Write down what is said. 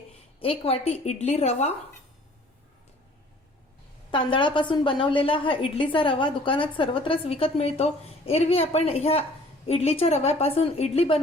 एक वाटी इडली रवा. तांदळापासून बनवलेला हा इडलीचा रवा दुकानात सर्वत्रच विकत मिळतो. एरवी आपण ह्या इडलीच्या रव्यापासून इडली.